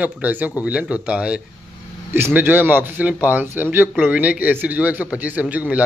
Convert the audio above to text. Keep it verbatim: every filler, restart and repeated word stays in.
और potassium covalent होता है। इसमें जो है अमॉक्सिसिलिन पाँच सौ एम जी और क्लैवुलैनिक एसिड जो है एक सौ पच्चीस एम जी को मिला।